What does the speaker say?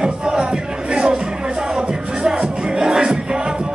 100 lat.